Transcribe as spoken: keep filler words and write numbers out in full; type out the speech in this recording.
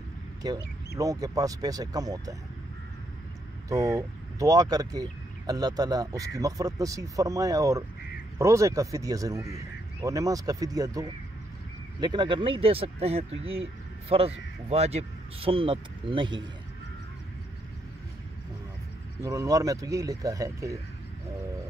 कि लोगों के पास पैसे कम होते हैं, तो दुआ करके अल्लाह ताला उसकी मग़फ़िरत नसीब फरमाए। और रोज़े का फ़िदिया ज़रूरी है और नमाज का फ़िदिया दो, लेकिन अगर नहीं दे सकते हैं तो ये फ़र्ज़ वाजिब सुन्नत नहीं है। नूरुल अनवार में तो यही लिखा है कि।